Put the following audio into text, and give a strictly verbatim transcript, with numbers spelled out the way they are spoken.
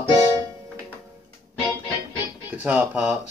Guitar parts.